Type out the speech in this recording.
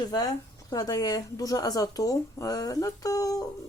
Która daje dużo azotu, no to